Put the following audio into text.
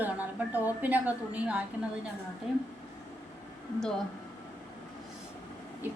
കാണാം. ഇപ്പം ടോപ്പിനൊക്കെ തുണി വാങ്ങിക്കുന്നതിനെക്കാട്ടിയും എന്തുവാ.